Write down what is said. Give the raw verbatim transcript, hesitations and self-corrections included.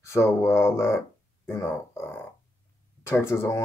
So uh, all that, you know, uh, Texas.